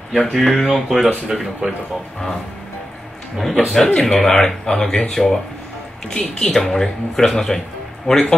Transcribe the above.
野球の声出してる時の声とか。ああ。何やんのな、あれ、あの現象は。聞いたもん、俺、クラスの人に。俺こ